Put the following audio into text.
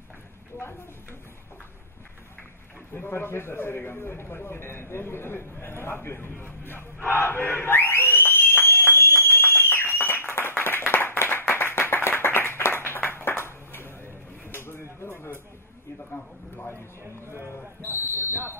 Δεν υπάρχει ένταση, ρε γάμο, δεν υπάρχει ένταση. Ή το κάνω πλάγι.